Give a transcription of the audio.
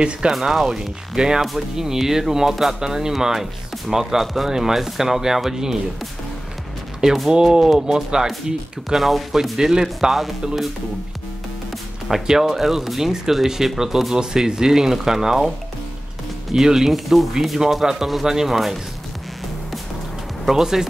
Esse canal, gente, ganhava dinheiro maltratando animais. Maltratando animais, esse canal ganhava dinheiro. Eu vou mostrar aqui que o canal foi deletado pelo YouTube. Aqui eram os links que eu deixei para todos vocês irem no canal e o link do vídeo maltratando os animais. Para vocês